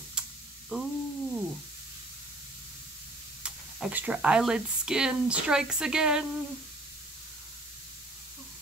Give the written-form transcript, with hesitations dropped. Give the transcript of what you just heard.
Ooh. Extra eyelid skin strikes again.